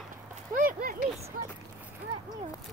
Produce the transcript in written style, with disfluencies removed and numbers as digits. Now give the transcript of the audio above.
Wait, let me.